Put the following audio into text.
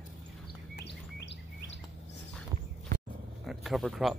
All right, cover crop